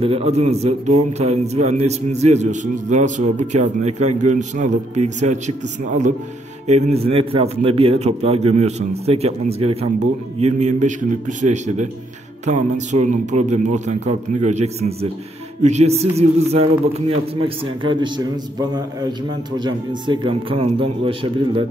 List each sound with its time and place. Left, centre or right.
0.0 s a man's voice: right
17.8 s a man's voice: centre